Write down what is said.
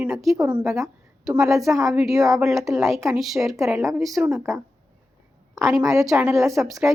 नक्की करून बघा. तुम्हाला जर हा व्हिडिओ आवडला तर लाईक आणि शेअर करायला विसरू नका आणि माझ्या चॅनलला सबस्क्राईब.